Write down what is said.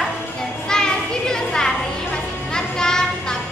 Dan saya Sidi Lestari masih ingatkan.